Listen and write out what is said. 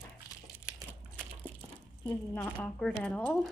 This is not awkward at all.